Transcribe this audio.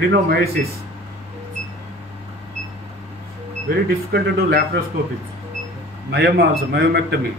Adenomyosis. Very difficult to do laparoscopy. Myoma also, myomectomy.